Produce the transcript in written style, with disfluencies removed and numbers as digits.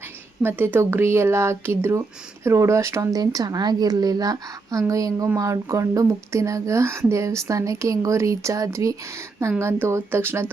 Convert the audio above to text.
ಮತ್ತು ತೊಗರಿ ಎಲ್ಲ ಹಾಕಿದ್ರು. ರೋಡು ಅಷ್ಟೊಂದೇನು ಚೆನ್ನಾಗಿರಲಿಲ್ಲ. ಹಂಗೋ ಹೆಂಗೋ ಮಾಡಿಕೊಂಡು ಮುಕ್ತಿನಾಗ ದೇವಸ್ಥಾನಕ್ಕೆ ಹೆಂಗೋ ರೀಚ್ ಆದ್ವಿ. ನನಗಂತೂ ಹೋದ ತಕ್ಷಣ.